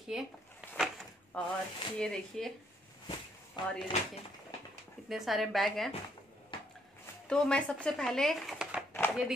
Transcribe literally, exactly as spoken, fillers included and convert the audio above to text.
देखिए और ये देखिए और ये देखिए, इतने सारे बैग हैं। तो मैं सबसे पहले ये।